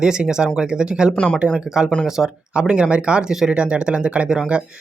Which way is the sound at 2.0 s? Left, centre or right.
Centre.